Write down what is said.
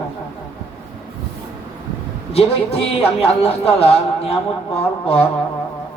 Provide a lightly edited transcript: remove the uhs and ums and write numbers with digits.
যে ব্যক্তি আমি আল্লাহ তাআলা নিয়ামত পাওয়ার পর।